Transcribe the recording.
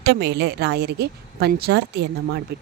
ಮೇಲೆ ರಾಯರಿಗೆ ಪಂಚಾರತಿಯನ್ನು ಮಾಡಿಬಿಟ್ಟು.